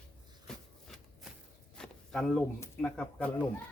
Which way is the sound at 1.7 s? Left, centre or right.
Centre.